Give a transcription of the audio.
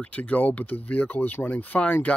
To go, but the vehicle is running fine.